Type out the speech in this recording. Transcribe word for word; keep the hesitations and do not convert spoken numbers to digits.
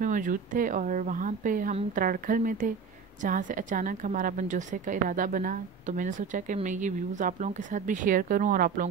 में मौजूद थे और वहाँ पे हम तरारखल में थे, जहाँ से अचानक हमारा बंजोसे का इरादा बना। तो मैंने सोचा कि मैं ये व्यूज़ आप लोगों के साथ भी शेयर करूँ और आप लोगों।